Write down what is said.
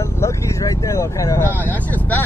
Lucky's right there though, kind of. Nah, that's just bad.